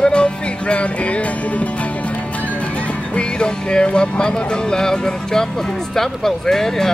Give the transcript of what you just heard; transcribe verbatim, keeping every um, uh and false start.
No feet round here. We don't care what mama don't allow. Gonna jump up and stomp the puddles anyhow.